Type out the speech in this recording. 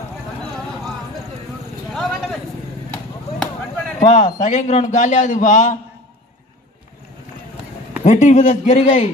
பா second ground காலியாகுதுப்பா. வெற்றி brothers கெருகை.